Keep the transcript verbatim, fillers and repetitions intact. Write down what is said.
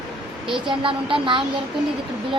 పేషెంట్లను ఉంటే న్యాయం జరుగుతుంది. ఇది ఇక్కడ బిల్ల.